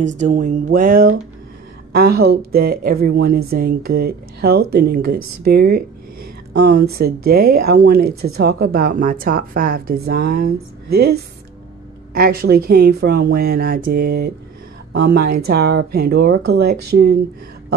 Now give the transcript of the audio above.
Is doing well. I hope that everyone is in good health and in good spirit. Today I wanted to talk about my top 5 designs. This actually came from when I did my entire Pandora collection.